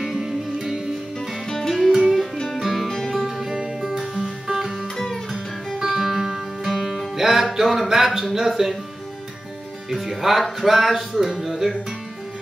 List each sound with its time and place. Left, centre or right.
1.9 s music: centre
2.3 s music: centre
2.6 s music: centre
3.2 s music: centre
4.9 s music: centre
5.8 s music: centre
7.9 s speech: centre
9.8 s speech: centre